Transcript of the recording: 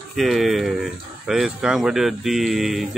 Okey, saya sekarang berada di